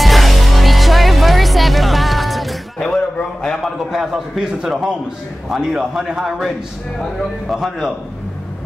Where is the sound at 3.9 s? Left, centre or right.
Centre.